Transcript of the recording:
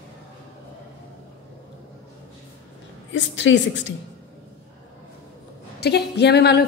is 360। ठीक है, ये हमें मालूम।